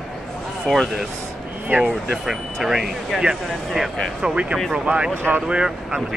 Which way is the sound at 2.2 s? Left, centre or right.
Centre.